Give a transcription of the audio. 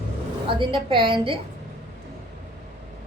അതിന്റെ പാൻറ്.